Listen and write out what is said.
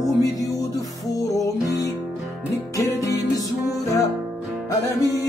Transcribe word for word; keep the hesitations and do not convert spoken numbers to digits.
ومديود فورومي نكر دي مزورة على.